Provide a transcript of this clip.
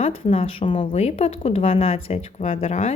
В нашому випадку 12 в квадраті.